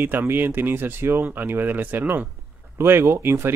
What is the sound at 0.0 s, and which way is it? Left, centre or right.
Speech, right.